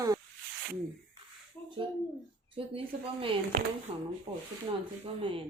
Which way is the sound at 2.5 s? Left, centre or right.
Right.